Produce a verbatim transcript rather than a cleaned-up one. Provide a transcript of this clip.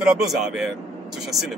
Teda byl závěr, což asi